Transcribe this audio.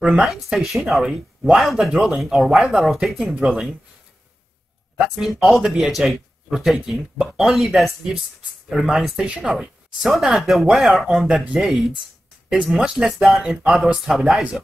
Remain stationary while the drilling or while the rotating drilling. That means all the BHA rotating, but only the sleeves remain stationary, so that the wear on the blades is much less than in other stabilizer.